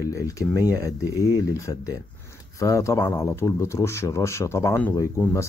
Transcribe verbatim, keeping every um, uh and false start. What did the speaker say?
الكمية قد إيه للفدان. فطبعا على طول بترش الرشة طبعا، ويكون مثلا.